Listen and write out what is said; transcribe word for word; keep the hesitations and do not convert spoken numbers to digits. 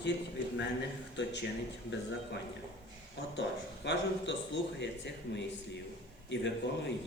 Йдіть від мене, хто чинить беззаконня. Отож, кожен, хто слухає цих моїх слів і виконує.